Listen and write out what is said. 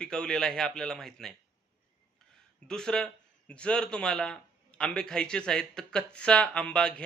पिकवलेला आहे हे आपल्याला माहीत नाही. दुसरं, जर तुम्हाला आंबे खायचेच आहेत तर कच्चा आंबा घ्या.